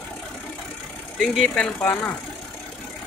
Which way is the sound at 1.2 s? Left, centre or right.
Centre.